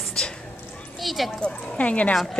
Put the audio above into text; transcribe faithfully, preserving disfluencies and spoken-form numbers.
He's a good boy. Hanging out.